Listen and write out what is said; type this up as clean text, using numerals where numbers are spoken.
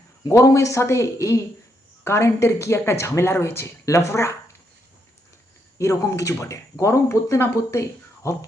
গরমের সাথে এই কারেন্টের কি একটা ঝামেলা রয়েছে, লাফড়া এরকম কিছু বটে। গরম পড়তে না পড়তেই হপ।